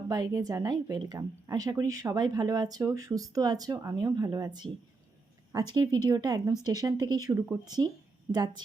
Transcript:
সবাইকে জানাই welcome. আশা করি সবাই ভালো আছো, সুস্থ আছো, আমিও ভালো আছি। আজকের ভিডিওটা একদম স্টেশন থেকেই শুরু করছি। যাচ্ছি।